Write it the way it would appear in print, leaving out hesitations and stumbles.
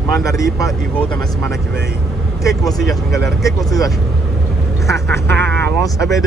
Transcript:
Manda ripa e volta na semana que vem. O que é que vocês acham, galera? O que é que vocês acham? Vamos saber.